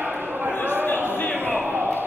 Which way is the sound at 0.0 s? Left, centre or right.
Right.